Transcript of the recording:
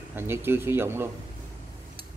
Hình như chưa sử dụng luôn.